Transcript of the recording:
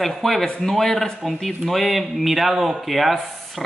El jueves no he respondido, no he mirado que has